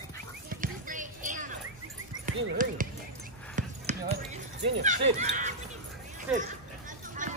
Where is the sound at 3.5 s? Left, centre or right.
Right.